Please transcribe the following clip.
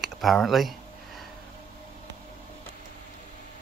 Apparently.